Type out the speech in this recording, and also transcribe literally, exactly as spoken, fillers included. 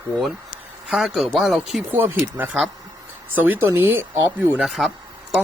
โวลต์ ถ้าเกิดว่าเราคีบขั้วผิดนะครับ สวิตช์ตัวนี้ off อยู่นะครับ